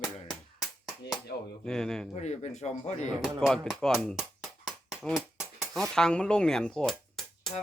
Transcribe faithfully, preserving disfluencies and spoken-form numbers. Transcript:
นี่เอาอยู่ นี่นี่ พอดีเป็นสมพอดี เป็นก้อนเป็นก้อนเอาเอาทางมันลงแหน่นโพด